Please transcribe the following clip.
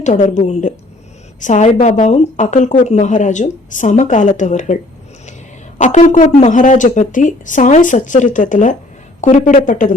தொடர்பு உண்டு. சாய்பாபாவும் அக்கல்கோட் மகாராஜும் சமகாலத்தவர்கள். அக்கல்கோட் மகாராஜை பற்றி சாய் சச்சரித்திரத்தில் குறிப்பிடப்பட்டது.